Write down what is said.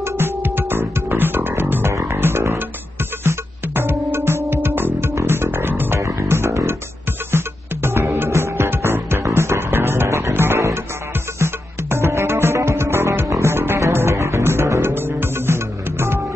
(no speech)